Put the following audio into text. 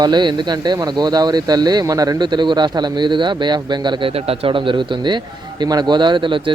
ఎందుకంటే మన గోదావరి తల్లి మన రెండు తెలుగు రాష్ట్రాల మీదుగా బే ఆఫ్ బెంగాల్కి అయితే టచ్ అవ్వడం జరుగుతుంది. ఈ మన గోదావరి తల్లి వచ్చేసి.